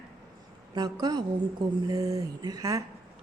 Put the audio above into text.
เราก็วงกลมเลยนะคะ